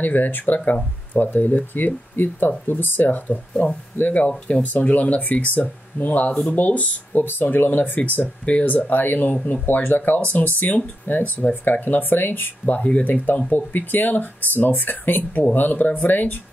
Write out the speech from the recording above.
Canivete para cá. Bota ele aqui e tá tudo certo. Pronto, legal. Tem a opção de lâmina fixa num lado do bolso, opção de lâmina fixa presa aí no cós da calça, no cinto, né? Isso vai ficar aqui na frente. Barriga tem que estar um pouco pequena, senão fica empurrando para frente.